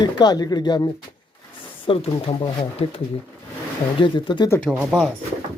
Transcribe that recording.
ठिक्का अलीकडे घ्या. मी सर, तुम्ही थांबा. हां, ठीक आहे, घे. हां, घे तिथं, तिथं ठेवा. बस.